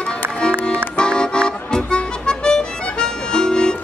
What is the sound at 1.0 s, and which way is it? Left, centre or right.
Music, left.